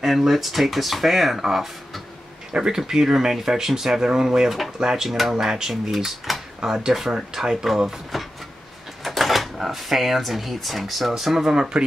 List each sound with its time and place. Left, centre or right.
0.0 s speech: centre
2.5 s speech: centre
5.0 s speech: centre
5.3 s speech: centre
8.1 s a sound: centre
9.0 s speech: centre